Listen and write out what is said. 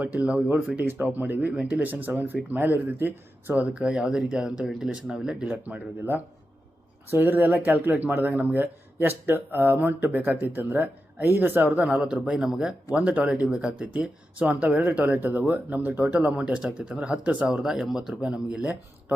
But ಇಲ್ಲಿ ನಾವು 7 ಫೀಟಿಗೆ stop ಮಾಡೀವಿ. ವೆಂಟಿಲೇಷನ್ 7 ಫೀಟ್ ಮೇಲೆ ಇರ್ತೈತಿ. ಸೊ ಅದಕ್ಕೆ ಯಾವುದೇ ರೀತಿಯಾದಂಥ ವೆಂಟಿಲೇಷನ್ ನಾವಿಲ್ಲೇ ಡಿಡಕ್ಟ್ ಮಾಡಿರೋದಿಲ್ಲ. ಸೊ ಇದ್ರದ್ದೆಲ್ಲ ಕ್ಯಾಲ್ಕುಲೇಟ್ ಮಾಡಿದಾಗ ನಮಗೆ ಎಷ್ಟು ಅಮೌಂಟ್ ಬೇಕಾಗ್ತೈತಿ ಅಂದ್ರೆ 5040 ರೂಪಾಯಿ ನಮಗೆ ಒಂದು ಟಾಯ್ಲೆಟಿಗೆ ಬೇಕಾಗ್ತೈತಿ. ಸೊ ಅಂಥವು ಎರಡು ಟಾಯ್ಲೆಟ್ ಅದಾವು. ನಮ್ಮದು ಟೋಟಲ್ ಅಮೌಂಟ್ ಎಷ್ಟಾಗ್ತೈತಿ ಅಂದ್ರೆ 10,080 ರೂಪಾಯಿ ನಮಗೆ ಇಲ್ಲಿ.